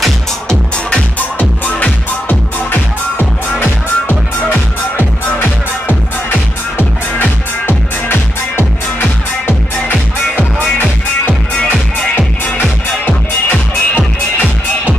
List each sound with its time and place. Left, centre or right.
1.4 s music: left
5.4 s music: left
13.0 s music: left